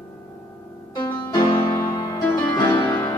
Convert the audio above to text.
(no speech)